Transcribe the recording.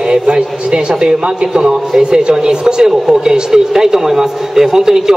自転車というマーケットの成長に少しでも貢献していきたいと思います。本当に今日。